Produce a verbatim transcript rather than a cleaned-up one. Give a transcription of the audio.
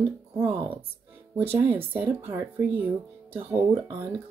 Crawls, which I have set apart for you to hold on.